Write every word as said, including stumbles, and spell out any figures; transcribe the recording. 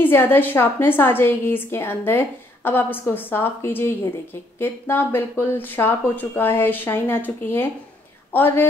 ज़्यादा शार्पनेस आ जाएगी इसके अंदर। अब आप इसको साफ़ कीजिए, ये देखिए कितना बिल्कुल शार्प हो चुका है, शाइन आ चुकी है। और।